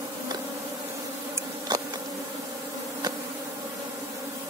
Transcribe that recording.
(no speech)